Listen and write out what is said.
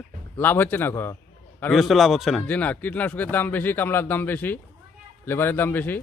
লাভ হচ্ছে না। কারণ গৃহস্থ লাভ হচ্ছে না? জি না, কীটনাশকের দাম বেশি, কামলার দাম বেশি, লেবারের দাম বেশি।